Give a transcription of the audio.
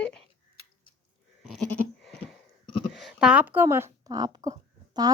తాపుకోమా, తాపుకో.